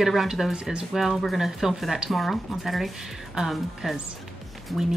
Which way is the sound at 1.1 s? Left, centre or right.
Centre.